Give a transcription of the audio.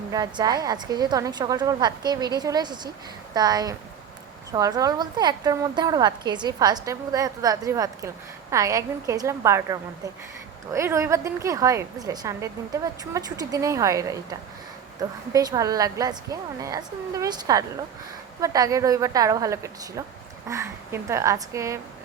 আমরা যাই। আজকে যেহেতু অনেক সকাল সকাল ভাত খেয়ে বেরিয়ে চলে এসেছি, তাই সকাল সকাল বলতে 1টার মধ্যে আমরা ভাত খেয়েছি। ফার্স্ট টাইম বোধহয় এত তাড়াতাড়ি ভাত খেলাম। না, একদিন খেয়েছিলাম 12টার মধ্যে। তো এই রবিবার দিন কি হয় বুঝলে, সানডের দিনটা বা ছুটির দিনেই হয় এটা। তো বেশ ভালো লাগলো আজকে, মানে আজকে দিনটা বেশ কাটলো, বাট আগের রবিবারটা আরও ভালো কেটেছিলো, কিন্তু আজকে।